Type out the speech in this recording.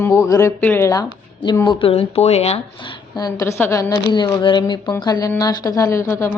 लिंबू वगैरे पिळला, लिंबू पिळून पोह्या नंतर सगळ्यांना दिले वगैरे, मी पण खाल्ले. नाश्ता झालेला होता.